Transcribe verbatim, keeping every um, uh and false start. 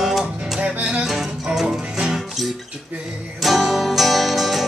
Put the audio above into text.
Having a